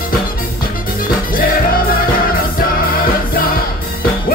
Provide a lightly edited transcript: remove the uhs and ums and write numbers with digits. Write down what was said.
Zielona salsa.